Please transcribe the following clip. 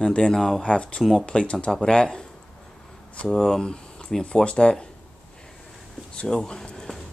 And then I'll have two more plates on top of that to reinforce that. So.